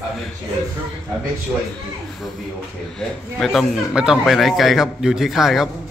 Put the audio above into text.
I make sure it will be okay. Okay? ไม่ต้องไปไหนไกลครับ อยู่ที่ค่ายครับ